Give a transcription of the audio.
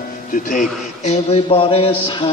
To take everybody's hand.